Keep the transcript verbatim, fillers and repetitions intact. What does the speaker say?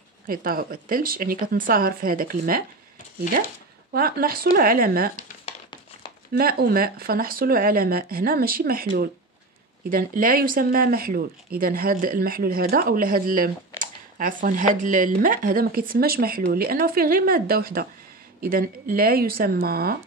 قطع الثلج يعني كتنصهر في هذاك الماء. إذا ونحصل على ماء، ماء ماء، فنحصل على ماء. هنا ماشي محلول، إذا لا يسمى محلول. إذا هذا المحلول هذا أو هذا عفوا هذا الماء هذا ما كيتسماش محلول لأنه فيه غير مادة وحده. إذا لا يسمى.